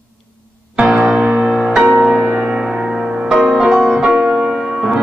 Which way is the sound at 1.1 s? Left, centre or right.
Right.